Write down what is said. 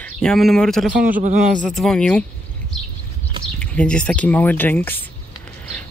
Nie mamy numeru telefonu, żeby do nas zadzwonił. Więc jest taki mały jinx.